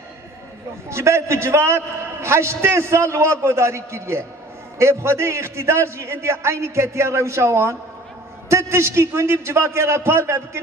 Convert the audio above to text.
Ji ber ku civak 80 sal li wan godarî kiriye. Ê bi Xwedê îqtîdar jî îndî eynî ketiye rewşa wan. Ti tişkî gundî bi civakê re parve bikin.